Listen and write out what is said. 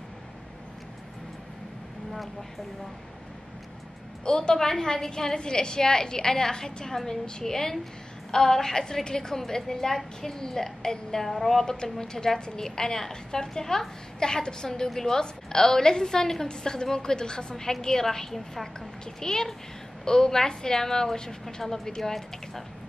مرة حلوة. وطبعا هذه كانت الأشياء اللي أنا أخذتها من شي إن. راح أترك لكم بإذن الله كل الروابط المنتجات اللي أنا اخترتها تحت بصندوق الوصف، ولا تنسون أنكم تستخدمون كود الخصم حقي، راح ينفعكم كثير. ومع السلامة، وأشوفكم إن شاء الله بفيديوهات أكثر.